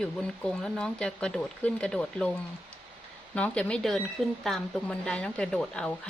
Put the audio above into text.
อยู่บนกรงแล้วน้องจะกระโดดขึ้นกระโดดลง น้องจะไม่เดินขึ้นตามตรงบันไดน้องจะโดดเอาค่ะ